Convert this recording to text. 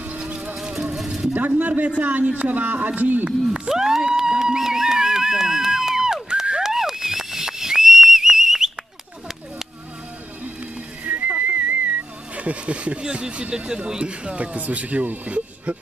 Dagmar Vecáničová a Jeep. Style Dagmar Vecáničová. Ježiši, teď se bojím. Tak to jsme všichni houkli.